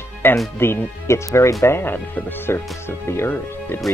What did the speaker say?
And it's very bad for the surface of the Earth. It